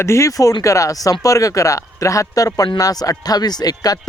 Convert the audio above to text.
कधीही फोन करा, संपर्क करा 73502871.